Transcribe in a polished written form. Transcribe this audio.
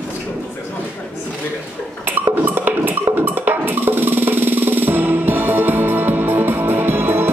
(no speech)